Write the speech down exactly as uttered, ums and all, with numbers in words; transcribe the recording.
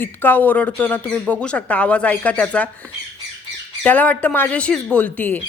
इतका ओरडतो ना, तुम्ही बघू शकता, आवाज ऐका त्याचा. त्याला वाटतं माझ्याशीच बोलतीये.